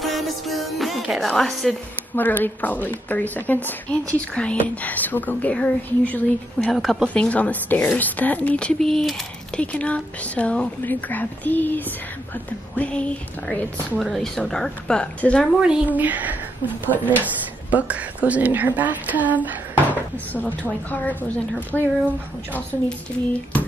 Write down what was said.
Okay, that lasted literally probably 30 seconds. And she's crying, so we'll go get her. Usually we have a couple things on the stairs that need to be taken up, so I'm gonna grab these and put them away. Sorry, it's literally so dark, but this is our morning. I'm gonna put this book goes in her bathtub. This little toy car goes in her playroom, which also needs to be